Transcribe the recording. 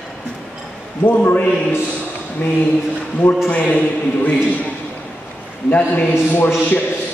More Marines means more training in the region. And that means more ships.